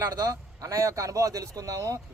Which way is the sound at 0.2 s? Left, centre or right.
Right.